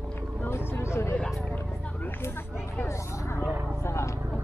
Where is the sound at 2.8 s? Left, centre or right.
Left.